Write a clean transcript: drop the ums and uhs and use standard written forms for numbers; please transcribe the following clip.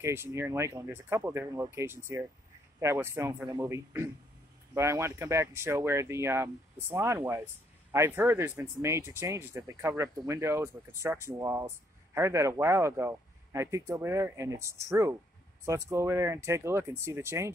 Location here in Lakeland. There's a couple of different locations here that was filmed for the movie. But I wanted to come back and show where the salon was. I've heard there's been some major changes, that they covered up the windows with construction walls. I heard that a while ago. And I peeked over there, and it's true. So let's go over there and take a look and see the changes.